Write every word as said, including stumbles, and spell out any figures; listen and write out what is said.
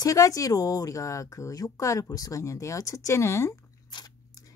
세 가지로 우리가 그 효과를 볼 수가 있는데요. 첫째는